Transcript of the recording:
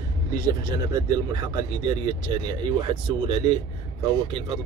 اللي جا في الجنبات ديال الملحقه الإدارية الثانية. اي واحد سول عليه فهو كاين في هذا.